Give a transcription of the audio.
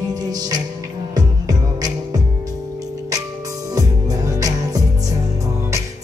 ที่ฉัน รอ แววตาที่เธอมอง